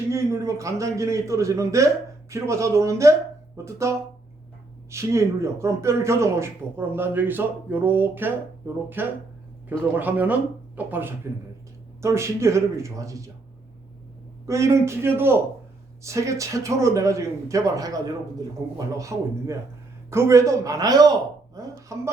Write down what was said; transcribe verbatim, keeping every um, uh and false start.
신경이 눌리면 간장 기능이 떨어지는데 피로가 자주 오는데 어떻다? 신경이 눌려. 그럼 뼈를 교정하고 싶어. 그럼 난 여기서 요렇게 요렇게 교정을 하면은 똑바로 잡히는 거예요. 이렇게. 그럼 신경 흐름이 좋아지죠. 그 이런 기계도 세계 최초로 내가 지금 개발해가 여러분들이 공급하려고 하고 있는 거야. 그 외에도 많아요. 어? 한방.